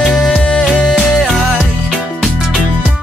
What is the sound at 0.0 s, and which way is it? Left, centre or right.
Music, left.